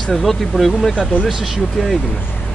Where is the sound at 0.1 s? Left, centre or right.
Centre.